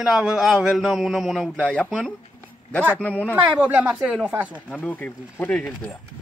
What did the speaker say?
Avè l nan men w nan wout la, y ap pran nou. Gad sa k nan men w nan. Pa gen pwoblèm, m ap sere l yon fason. Nan ben oke, pwoteje l pè a.